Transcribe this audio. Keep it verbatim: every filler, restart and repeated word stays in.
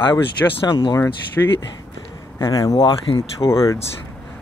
I was just on Lawrence Street and I'm walking towards